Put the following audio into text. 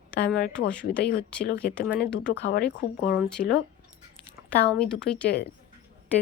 তাই আমার একটু অসুবিধাই হচ্ছিলো খেতে, মানে দুটো খাবারই খুব গরম ছিল, তাও আমি দুটোই।